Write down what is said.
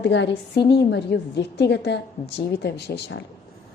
గారి సినీ మరియు వ్యక్తిగత జీవిత విశేషాలు.